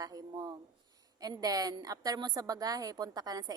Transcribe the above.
Mo. And then, after mo sa bagahe, punta ka na sa